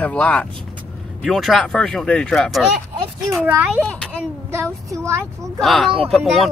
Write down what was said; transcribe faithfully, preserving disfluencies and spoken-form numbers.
Have lights. You wanna try it first? You want Daddy to try it first? If you ride it and those two lights will come on. All right, I'm gonna put my one.